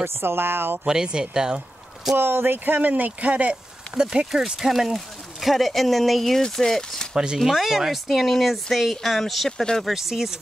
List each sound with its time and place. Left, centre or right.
0.0 s speech: right
0.8 s speech: centre
2.1 s speech: right
3.9 s speech: centre
4.6 s speech: centre
7.3 s speech: centre
9.9 s speech: centre